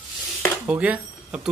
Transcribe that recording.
हो गया। अब तू।